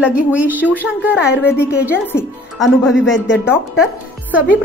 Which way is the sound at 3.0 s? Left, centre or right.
Left.